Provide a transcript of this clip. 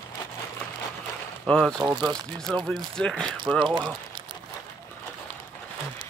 Oh, it's all dusty selfie stick, but oh well.